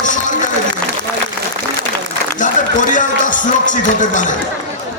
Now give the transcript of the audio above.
সরকারের, যাতে পরিবারটা সুরক্ষিত হতে পারে।